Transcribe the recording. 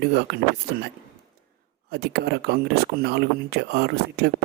మెండుగా కనిపిస్తున్నాయి. అధికార కాంగ్రెస్కు 4 నుంచి 6 సీట్లకు.